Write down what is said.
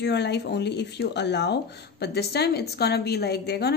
Your life only if you allow. But this time it's gonna be like they're gonna